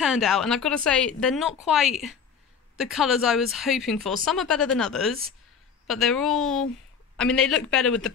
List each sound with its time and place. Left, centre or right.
0.0 s speech: centre